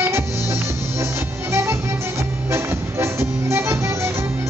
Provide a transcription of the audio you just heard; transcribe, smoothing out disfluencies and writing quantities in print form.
(no speech)